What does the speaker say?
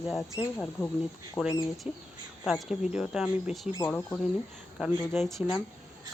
আছে আর ঘুগনি করে নিয়েছি। তো আজকে ভিডিওটা আমি বেশি বড় করিনি, কারণ রোজায় ছিলাম।